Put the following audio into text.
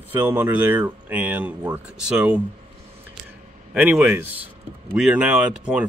film under there and work. So anyways, we are now at the point of